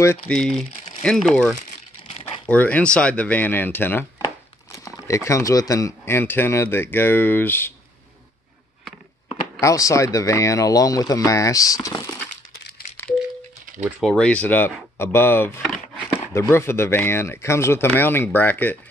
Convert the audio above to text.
With the indoor or inside the van antenna, it comes with an antenna that goes outside the van along with a mast, which will raise it up above the roof of the van. It comes with a mounting bracket.